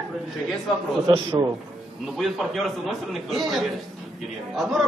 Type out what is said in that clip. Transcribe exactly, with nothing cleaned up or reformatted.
Что, есть вопрос? Фотошоп. Ну, будет партнер с одной стороны, который Нет. проверит деревья. Одно.